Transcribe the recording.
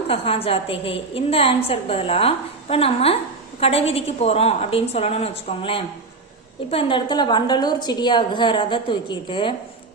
கஹா ஜாத்தே high. இந்த answer பதிலாக இப்போ நம்ம கடைவீதிக்கு போகிறோம் அப்படின்னு சொல்லணும்னு வச்சுக்கோங்களேன். இப்போ இந்த இடத்துல வண்டலூர் சிடியாகர் அதை தூக்கிட்டு